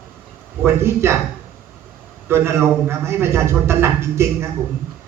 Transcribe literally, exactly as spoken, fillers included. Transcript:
ควรที่จะ รณรงค์นะให้ประชาชนตระหนักจริงๆนะผม